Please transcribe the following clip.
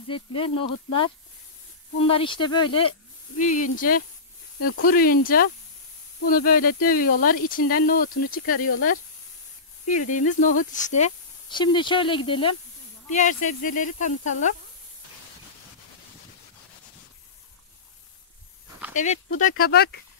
Lezzetli nohutlar. Bunlar işte böyle büyüyünce, kuruyunca bunu böyle dövüyorlar. İçinden nohutunu çıkarıyorlar. Bildiğimiz nohut işte. Şimdi şöyle gidelim. Diğer sebzeleri tanıtalım. Evet, bu da kabak.